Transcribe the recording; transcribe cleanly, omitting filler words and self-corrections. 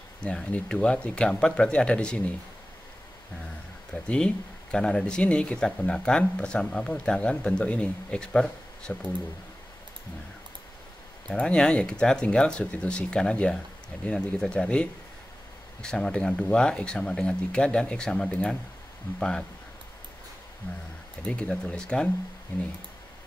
Nah, ini 2, 3, 4 berarti ada di sini. Nah, berarti karena ada di sini kita gunakan bentuk ini, X per 10. Nah, caranya ya kita tinggal substitusikan aja. Jadi nanti kita cari X sama dengan 2, X sama dengan 3, dan X sama dengan 4. Nah, jadi kita tuliskan ini.